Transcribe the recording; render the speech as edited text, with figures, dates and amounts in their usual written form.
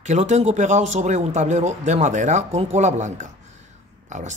Que lo tengo pegado sobre un tablero de madera con cola blanca. Ahora.